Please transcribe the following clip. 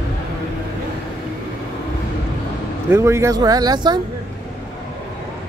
This is where you guys were at last time?